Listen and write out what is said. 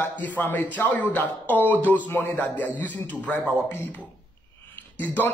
If I may tell you that all those money that they are using to bribe our people, it don't.